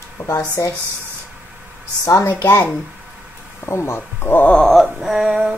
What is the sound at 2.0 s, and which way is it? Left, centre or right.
Speech, left.